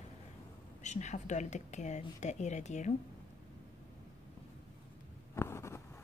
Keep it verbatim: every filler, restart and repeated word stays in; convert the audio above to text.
باش نحافظوا على داك الدائرة ديالو.